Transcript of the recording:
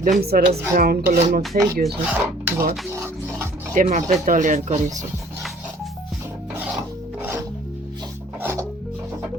એકદમ સરસ બ્રાઉન કલરનો થઈ ગયો છે ગોળ. તેમાં આપણે તલ એડ કરીશું.